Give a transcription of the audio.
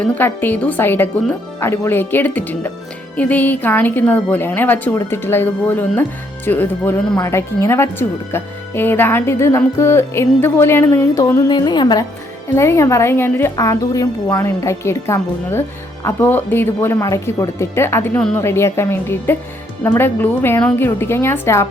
ഒന്ന് കട്ട് ചെയ്തു, സൈഡൊക്കെ ഒന്ന് അടിപൊളിയാക്കി എടുത്തിട്ടുണ്ട്. ഇത് ഈ കാണിക്കുന്നത് പോലെയാണ് വച്ചു കൊടുത്തിട്ടുള്ള. ഇതുപോലെ ഒന്ന് മടക്കി ഇങ്ങനെ വച്ചു കൊടുക്കുക. ഏതാണ്ട് ഇത് നമുക്ക് എന്തുപോലെയാണ് നിങ്ങൾക്ക് തോന്നുന്നതെന്ന് ഞാൻ പറയാം. എന്തായാലും ഞാൻ പറയാം, ഞാനൊരു ആന്തൂറിയം പൂവാണ് ഉണ്ടാക്കിയെടുക്കാൻ പോകുന്നത്. അപ്പോൾ ഇത് ഇതുപോലെ മടക്കി കൊടുത്തിട്ട് അതിനൊന്ന് റെഡിയാക്കാൻ വേണ്ടിയിട്ട് നമ്മുടെ ഗ്ലൂ വേണമെങ്കിൽ ഒട്ടിക്കാൻ ഞാൻ.